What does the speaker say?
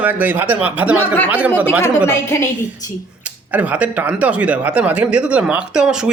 একদম এই ভাতের মাঝখানে মাঝখানে কত, মাঝখানে কত? না, এখানেই দিচ্ছি। আরে ভাতের টানতে অসুবিধা হয়, ভাতের মাঝখানে দিয়ে তো তাহলে মাখতে আমার সুবিধা।